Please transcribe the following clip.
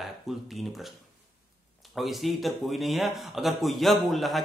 है, कुल 3 प्रश्न, और इसी इतर कोई नहीं है। अगर कोई यह बोल रहा है।